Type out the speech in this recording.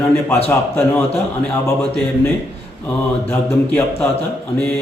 પાછા આપતા ન હતા અને આ બાબતે એમને ધાકધમકી આપતા હતા અને.